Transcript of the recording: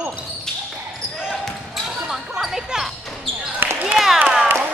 Come on, come on, make that. Yeah.